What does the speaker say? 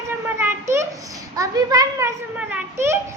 मराठी, अभिमान माझा मराठी.